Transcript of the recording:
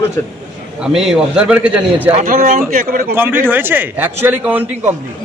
আমি অবজারভারকে জানিয়েছি। 18 রাউন্ড কি একেবারে কমপ্লিট হয়েছে? Actually counting complete.